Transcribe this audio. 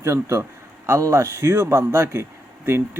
পর্যন্ত আল্লাহ স্বীয় বান্দাকে তিনটি।